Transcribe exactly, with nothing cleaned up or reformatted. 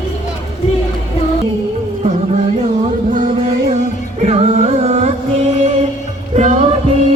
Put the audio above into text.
അമലോദ്ഭവയ രാജ്ഞേ.